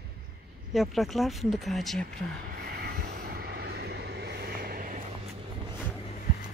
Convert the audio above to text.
Yapraklar fındık ağacı yaprağı.